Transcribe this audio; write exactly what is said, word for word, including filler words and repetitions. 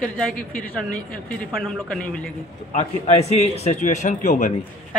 जाएगी, फिर रिटर्न नहीं, फिर रिफंड हम लोग का नहीं मिलेगी। तो आखिर ऐसी सिचुएशन क्यों बनी?